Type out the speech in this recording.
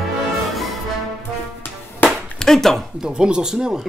Então, vamos ao cinema?